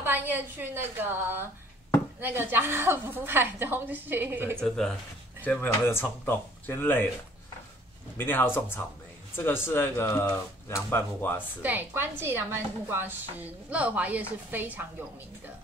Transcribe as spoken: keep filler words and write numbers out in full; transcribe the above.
半夜去那个那个家乐福买东西。对，真的，今天没有那个冲动，今天累了，明天还要种草莓。这个是那个凉拌木瓜丝。对，关记凉拌木瓜丝，乐华夜市非常有名的。